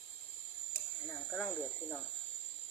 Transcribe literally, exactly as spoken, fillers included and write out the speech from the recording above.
น้ำกำลังเดือดพี่น้อง